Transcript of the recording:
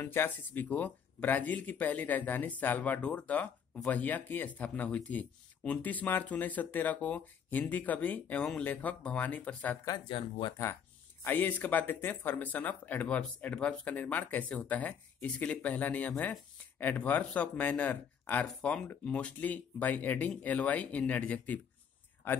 49 ईस्वी को ब्राजील की पहली राजधानी साल्वाडोर the बहिया की स्थापना हुई थी। 29 मार्च 1913 को हिंदी कवि एवं लेखक भवानी प्रसाद का जन्म हुआ था। आइए इसके बाद देखते हैं formation of adverbs. Adverbs का निर्माण कैसे होता है। इसके लिए पहला नियम है, adverbs of manner are formed mostly by adding ly in adjective.